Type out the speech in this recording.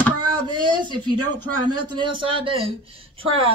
Try this. If you don't try nothing else I do, try